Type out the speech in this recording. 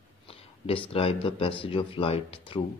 Describe the passage of light through.